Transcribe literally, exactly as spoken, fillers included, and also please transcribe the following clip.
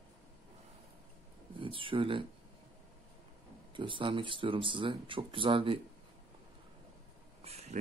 Evet, şöyle göstermek istiyorum size. Çok güzel bir